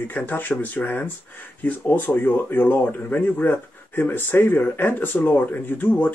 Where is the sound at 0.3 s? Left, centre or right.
Left.